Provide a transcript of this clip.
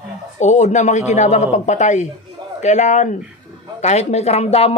Uod na makikinabang kapag patay. Kailangan, kahit may karamdaman,